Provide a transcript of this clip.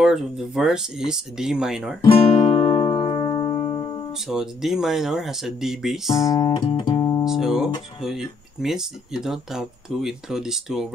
Chord of the verse is a D minor. So the D minor has a D bass. So it means you don't have to include these two.